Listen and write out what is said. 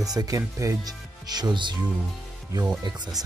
The second page shows you your exercise.